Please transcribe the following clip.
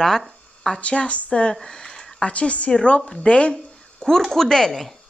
Acest sirop de curcudele.